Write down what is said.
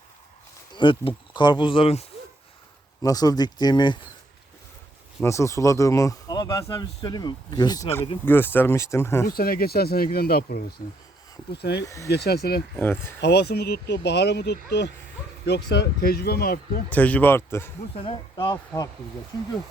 Evet, bu karpuzların nasıl diktiğimi, nasıl suladığımı Ama ben sana bir şey söyleyeyim mi? Bir şey itiraf edeyim. göstermiştim. Bu sene geçen senekinden daha profesyonel. Bu sene geçen sene havası mı tuttu, baharı mı tuttu, yoksa tecrübe mi arttı? Tecrübe arttı. Bu sene daha farklı güzel. Çünkü